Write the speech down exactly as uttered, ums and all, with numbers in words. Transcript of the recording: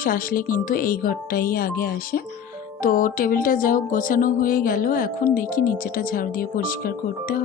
আসলে কিন্তু এই ঘরটাই আগে আসে। তো টেবিলটা যা হোক গোছানো হয়ে গেল, এখন দেখি নিচেটা ঝাড়ু দিয়ে পরিষ্কার করতে।